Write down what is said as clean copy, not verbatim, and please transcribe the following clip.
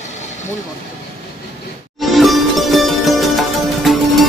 মূল গন্তব্য।